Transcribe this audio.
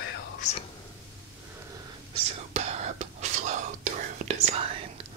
Superb flow through design.